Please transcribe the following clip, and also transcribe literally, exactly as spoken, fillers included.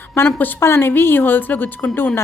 మనం పుష్పాలు అనేవి ఈ హోల్స్లో గుచ్చుకుంటూ ఉండాలి.